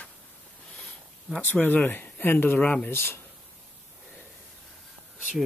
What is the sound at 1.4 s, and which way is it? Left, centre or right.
Speech, left.